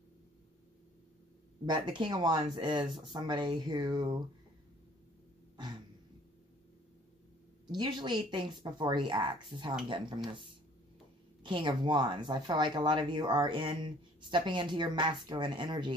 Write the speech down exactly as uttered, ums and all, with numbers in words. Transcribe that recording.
But the King of Wands is somebody who um, usually thinks before he acts, is how I'm getting from this King of Wands. I feel like a lot of you are in stepping into your masculine energy.